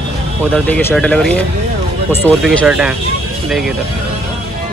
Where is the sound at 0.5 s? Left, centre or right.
Centre.